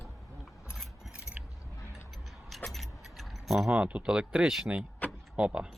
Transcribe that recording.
Ага, тут електричний. Опа.